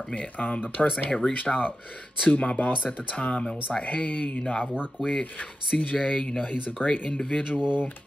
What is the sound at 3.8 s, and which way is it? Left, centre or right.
Speech, left.